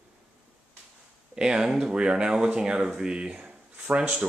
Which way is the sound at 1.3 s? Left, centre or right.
Centre.